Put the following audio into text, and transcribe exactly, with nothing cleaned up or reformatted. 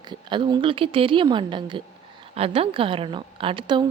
அது உங்களுக்கே தெரிய மாட்டேங்கு. அதுதான் காரணம். அடுத்தவங்க.